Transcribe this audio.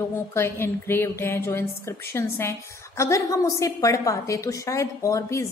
लोगों का एनग्रेव्ड हैं, जो इंस्क्रिप्शंस हैं, अगर हम उसे पढ़ पाते तो शायद और भी।